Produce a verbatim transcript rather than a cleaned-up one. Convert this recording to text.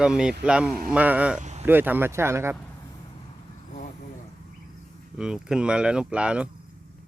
ก็มีปลามาด้วยธรรมชาตินะครับ อืมขึ้นมาแล้วน้องปลาเนาะ